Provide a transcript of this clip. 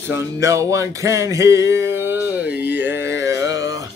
So no one can hear, yeah.